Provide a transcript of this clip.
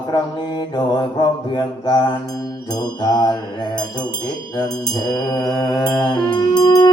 ครั้งนี้โดยพร้อมเพรียงกันทุกท่านและทุกทิศนั้นเทอญ